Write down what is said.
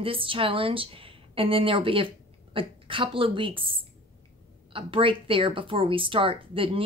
This challenge, and then there'll be a couple of weeks a break there before we start the